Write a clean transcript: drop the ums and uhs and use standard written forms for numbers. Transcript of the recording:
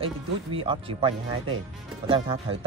អីតិចតួចវាអត់ជាបញ្ហាទេប៉ុន្តែថាត្រូវ។